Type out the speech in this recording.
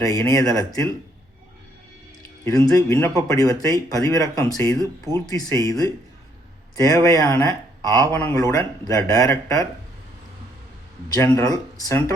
இணையதளத்தில் இருந்து விண்ணப்ப படிவத்தை பதிவிறக்கம் செய்து பூர்த்தி செய்து தேவையான ஆவணங்களுடன் the Director General, Central.